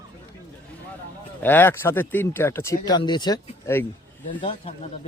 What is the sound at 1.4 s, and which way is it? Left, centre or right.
Speech, centre.